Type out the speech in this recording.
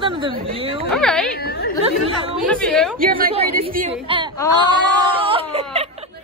Them the view. All right. The view. The view. You're my greatest view. Oh.